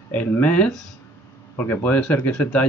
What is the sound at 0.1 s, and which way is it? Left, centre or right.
Speech, centre.